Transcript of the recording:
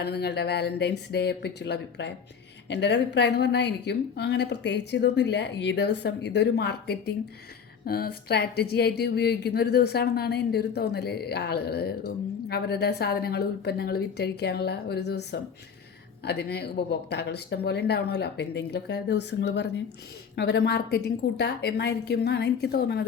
നിങ്ങളുടെ വാലന്റൈൻസ് ഡേയെ പറ്റിയുള്ള അഭിപ്രായം? എന്റെ ഒരു അഭിപ്രായം എന്ന് പറഞ്ഞാൽ എനിക്കും അങ്ങനെ പ്രത്യേകിച്ച് ഇതൊന്നുമില്ല. ഈ ദിവസം ഇതൊരു മാർക്കറ്റിംഗ് സ്ട്രാറ്റജി ആയിട്ട് ഉപയോഗിക്കുന്ന ഒരു ദിവസമാണെന്നാണ് എന്റെ ഒരു തോന്നൽ. ആളുകൾ അവരുടെ സാധനങ്ങൾ ഉൽപ്പന്നങ്ങൾ വിറ്റഴിക്കാനുള്ള ഒരു ദിവസം. അതിന് ഉപഭോക്താക്കൾ ഇഷ്ടം പോലെ ഉണ്ടാവണമല്ലോ. അപ്പോൾ എന്തെങ്കിലുമൊക്കെ ദിവസങ്ങൾ പറഞ്ഞ് അവരെ മാർക്കറ്റിംഗ് കൂട്ടുക എന്നായിരിക്കും എന്നാണ് എനിക്ക് തോന്നുന്നത്.